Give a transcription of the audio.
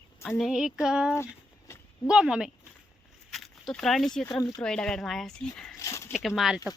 અને એક ગોમ અમે. તો ત્રણેય ક્ષેત્ર મિત્રો એડા વેણવા આવ્યા છે, એટલે કે મારે તો.